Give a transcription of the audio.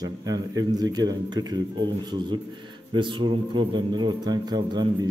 Yani evinize gelen kötülük, olumsuzluk ve sorun problemleri ortadan kaldıran bir